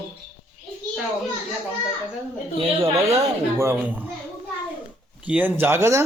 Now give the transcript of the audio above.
કિયન ચાલે છે ઉભા હું. કિયન જાગે છે.